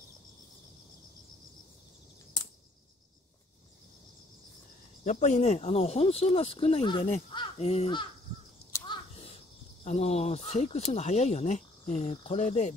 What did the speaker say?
やっぱりね、本数が少ないんでね、生育するの早いよね。これで。